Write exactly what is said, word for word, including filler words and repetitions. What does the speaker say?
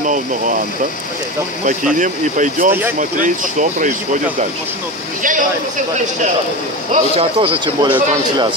Шановного Анта покинем и пойдем смотреть, что происходит дальше. У тебя тоже, тем более, трансляция.